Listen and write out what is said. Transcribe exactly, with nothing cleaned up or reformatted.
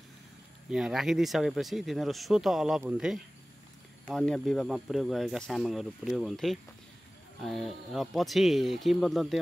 यहाँ राखिदिइसकेपछि तिनीहरू स्वत अलप हुन्थे, अन्य विवाहमा प्रयोग गरेका सामानहरू प्रयोग हुन्थे। र पछि किंवदन्ती।